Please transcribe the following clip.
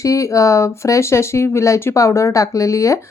Fresh अशी विलायची powder टाकलेली आहे.